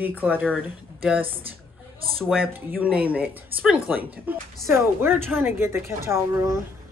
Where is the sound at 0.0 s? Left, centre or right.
Centre.